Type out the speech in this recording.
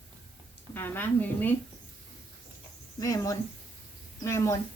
มามามีแม่มน แม่มน